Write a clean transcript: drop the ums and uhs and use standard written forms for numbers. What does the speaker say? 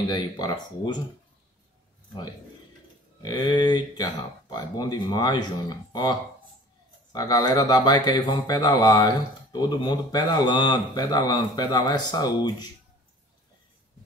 Aí o parafuso. Olha. Eita, rapaz, bom demais, Júnior. Ó, essa galera da bike aí, vamos pedalar, viu? Todo mundo pedalando, pedalando. Pedalar é saúde.